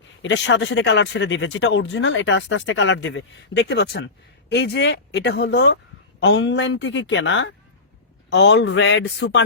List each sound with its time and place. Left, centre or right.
0.2 s speech: left